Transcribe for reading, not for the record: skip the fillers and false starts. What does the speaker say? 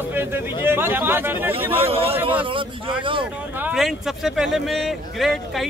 दे दीजिए। 5 मिनट की बात। फ्रेंड, सबसे पहले मैं ग्रेट काइट।